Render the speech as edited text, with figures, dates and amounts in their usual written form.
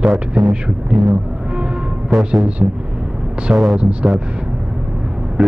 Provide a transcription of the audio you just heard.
Start to finish with, you know, verses and solos and stuff.